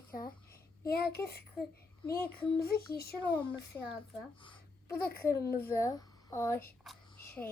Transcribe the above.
Niye herkes niye kırmızı ki, yeşil olması lazım. Bu da kırmızı. Ay şey.